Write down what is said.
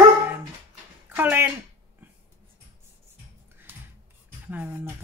Colin. Can I have another?